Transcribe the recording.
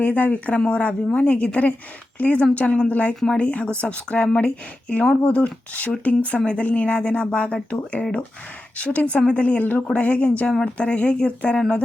ವೇದ ವಿಕ್ರಮ್ ಅವರ ಅಭಿಮಾನಿಯಾಗಿದ್ದರೆ ಪ್ಲೀಸ್ ನಮ್ಮ ಚಾನಲ್ಗೊಂದು ಲೈಕ್ ಮಾಡಿ ಹಾಗೂ ಸಬ್ಸ್ಕ್ರೈಬ್ ಮಾಡಿ. ಇಲ್ಲಿ ನೋಡ್ಬೋದು, ಶೂಟಿಂಗ್ ಸಮಯದಲ್ಲಿ ನೀನಾದೇನಾ ಭಾಗ 2 2 ಶೂಟಿಂಗ್ ಸಮಯದಲ್ಲಿ ಎಲ್ಲರೂ ಕೂಡ ಹೇಗೆ ಎಂಜಾಯ್ ಮಾಡ್ತಾರೆ, ಹೇಗಿರ್ತಾರೆ ಅನ್ನೋದು.